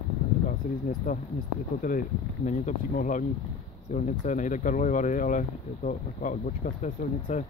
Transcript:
Dá se říct města, je to tedy, není to přímo hlavní silnice, nejde Karlovy Vary, ale je to taková odbočka z té silnice.